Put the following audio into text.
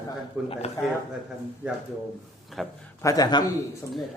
ท่านคุณไตรเทพและท่านญาติโยม ครับ พระอาจารย์ครับ ที่สมเด็จ